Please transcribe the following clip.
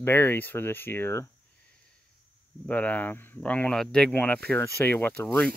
Berries for this year. But I'm going to dig one up here and show you what the root